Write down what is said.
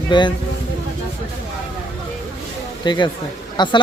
দেখবেন। ঠিক আছে, আসসালাম।